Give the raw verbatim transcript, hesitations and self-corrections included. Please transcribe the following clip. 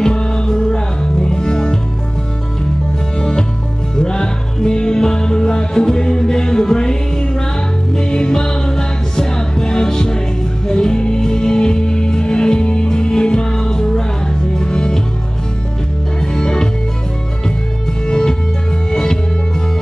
Mama, rock me. Rock me, mama, like the wind and the rain. Rock me, mama, like a southbound train. Hey, mama, rock me.